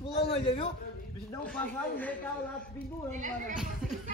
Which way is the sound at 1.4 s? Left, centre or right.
Centre.